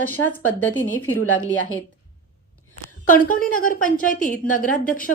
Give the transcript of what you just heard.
तशाच पद्धतीने फिरू लागली आहेत. कणकवली नगरपंचायतीत नगराध्यक्ष.